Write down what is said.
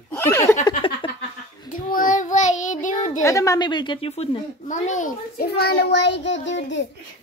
The one way you do this. Ate, Mommy will get you food na. Mommy, this one way to do this.